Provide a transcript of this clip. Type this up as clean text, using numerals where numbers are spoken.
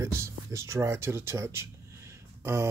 It's dry to the touch.